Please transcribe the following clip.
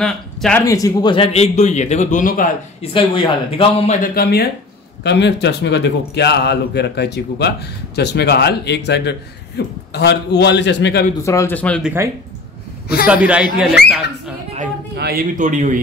ना, चार नहीं है चीकू का, शायद एक दो ही है। देखो दोनों का हाल, इसका भी वही हाल है। दिखाओ मम्मा इधर, कम ही है, कम ही है। चश्मे का देखो क्या हाल होके रखा है चीकू का, चश्मे का हाल। एक साइड हर वो वाले चश्मे का भी, दूसरा वाला चश्मा जो दिखाई उसका भी राइट या लेफ्ट, हाँ ये भी तोड़ी हुई।